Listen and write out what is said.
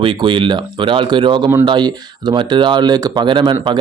സംഭവിക്കുകയില്ല. ഒരാൾക്ക് രോഗമുണ്ടായി അത് മറ്റൊരാളിലേക്ക്.